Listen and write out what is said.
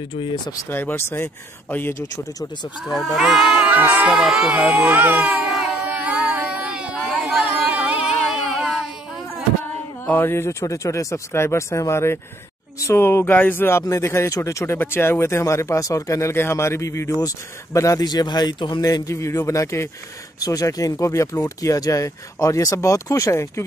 जो ये सब्सक्राइबर्स हैं और ये जो छोटे छोटे सब्सक्राइबर हैं, ये सब आपको हाय बोल रहे हैं। और ये जो छोटे छोटे सब्सक्राइबर्स हैं हमारे। सो गाइज, आपने देखा ये छोटे छोटे बच्चे आए हुए थे हमारे पास और कहने लगे हमारी भी वीडियोस बना दीजिए भाई, तो हमने इनकी वीडियो बना के सोचा कि इनको भी अपलोड किया जाए और ये सब बहुत खुश हैं क्योंकि।